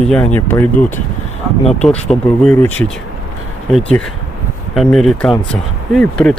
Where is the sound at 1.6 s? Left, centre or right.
Left.